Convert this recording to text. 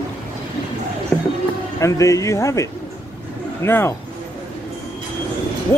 And there you have it. Now, what